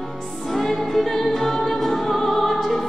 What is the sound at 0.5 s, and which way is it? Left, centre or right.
Music, centre.